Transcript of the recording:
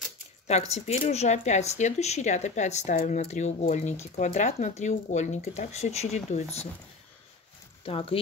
Так, теперь уже опять следующий ряд опять ставим на треугольники. Квадрат на треугольник. И так все чередуется. Так, и